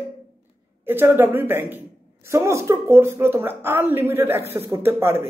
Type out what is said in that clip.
এছাড়া W banking, সমস্ত কোর্সগুলো তোমরা আনলিমিটেড অ্যাক্সেস করতে পারবে।